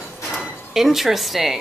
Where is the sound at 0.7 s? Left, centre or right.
Centre.